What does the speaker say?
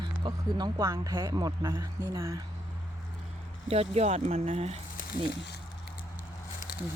ก็คือน้องกวางแทะหมดนะนี่นะ ยอดมันนะนี่